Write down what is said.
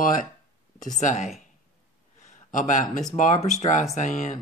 What to say about Miss Barbra Streisand.